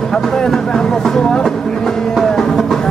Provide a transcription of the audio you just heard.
حطينا بعض الصور.